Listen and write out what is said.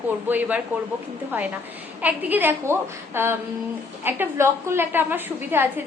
করবো, এবার করব, কিন্তু হয় না। একদিকে দেখো, একটা ভ্লগ করলে একটা আমার সুবিধা আছে।